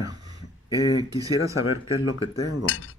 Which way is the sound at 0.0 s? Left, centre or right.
Centre.